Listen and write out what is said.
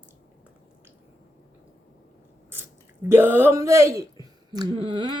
เยิ้มด้วย